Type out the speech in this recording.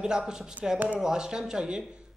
अगर आपको सब्सक्राइबर और वॉच टाइम चाहिए।